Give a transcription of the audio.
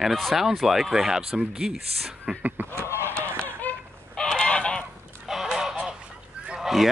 And it sounds like they have some geese.